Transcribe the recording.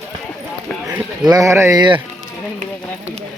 લહરાઈ.